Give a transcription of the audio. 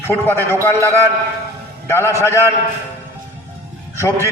ফুটপাতে দোকান লাগান, ডালা সাজান, সবজি।